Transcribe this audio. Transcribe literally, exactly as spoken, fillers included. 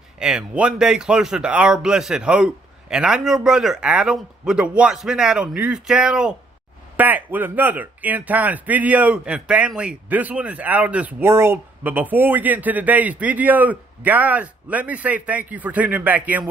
And one day closer to our blessed hope. And I'm your brother Adam with the Watchman Adam News Channel, back with another End Times video. And family, this one is out of this world. But before we get into today's video, guys, let me say thank you for tuning back in.